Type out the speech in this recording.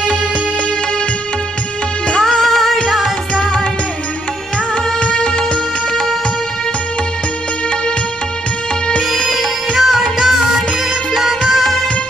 Thar does the dahlia. May not the flower.